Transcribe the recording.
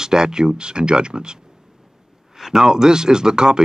Statutes and judgments. Now this is the copy.